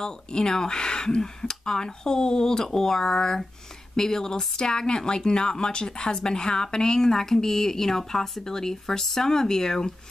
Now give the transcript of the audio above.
You know, on hold or maybe a little stagnant, like not much has been happening. That can be, you know, a possibility for some of you.